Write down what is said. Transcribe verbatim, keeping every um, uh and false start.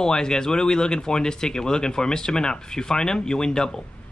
Wise guys, what are we looking for in this ticket? We're looking for Mister Monop. If you find him, you win double.